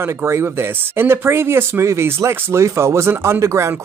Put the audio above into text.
Agree with this. In the previous movies, Lex Luthor was an underground